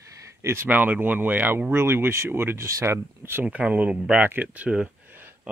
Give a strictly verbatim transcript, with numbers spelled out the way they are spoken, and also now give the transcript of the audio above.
It's mounted one way. I really wish it would have just had some kind of little bracket to